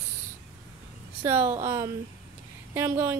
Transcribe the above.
So, then I'm going